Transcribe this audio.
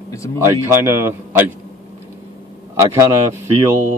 It's a movie. I kind of feel